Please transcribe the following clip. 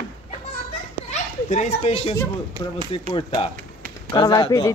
Três peixinhos pra você cortar. O cara vai perder.